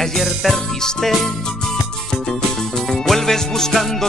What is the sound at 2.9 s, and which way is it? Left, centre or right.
Music, centre.